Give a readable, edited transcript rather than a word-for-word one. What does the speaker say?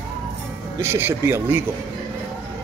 This shit should be illegal.